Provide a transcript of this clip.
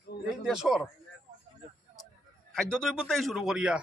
এই দেশর খাদ্যদ্রব্য থেকে শুরু করিয়া।